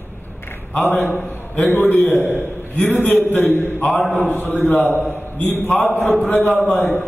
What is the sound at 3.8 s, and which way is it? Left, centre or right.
Speech, centre.